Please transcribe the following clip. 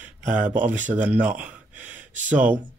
But obviously they're not. So